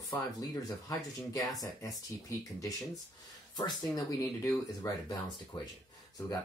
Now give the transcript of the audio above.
5 liters of hydrogen gas at STP conditions. First thing that we need to do is write a balanced equation. So we got